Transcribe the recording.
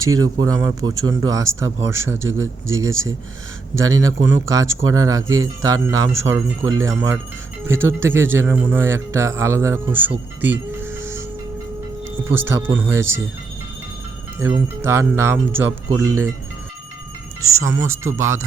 ওপর আমার প্রচণ্ড আস্থা ভরসা জেগেছে। জানি না, কোনো কাজ করার আগে তার নাম স্মরণ করলে আমার ভেতর থেকে যেন মনে হয় একটা আলাদা রকম শক্তি উপস্থাপন হয়েছে এবং তার নাম জপ করলে সমস্ত বাধা।